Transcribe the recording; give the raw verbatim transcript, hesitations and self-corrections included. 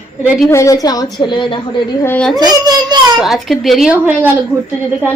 Ready হয়ে গেছে আমার ছেলে, দেখো রেডি হয়ে গেছে। তো আজকে দেরিও হয়ে গেল ঘুরতে যেতে, কেন?